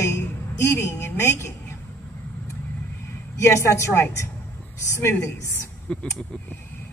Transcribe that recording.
Eating and making. Yes, that's right. Smoothies.